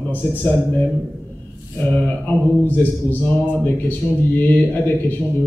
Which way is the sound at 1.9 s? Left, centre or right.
Left.